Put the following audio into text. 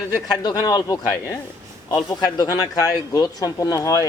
যে খাদ্যখানা অল্প খায়, হ্যাঁ, অল্প খাদ্যখানা খায়, গ্রোথ সম্পন্ন হয়।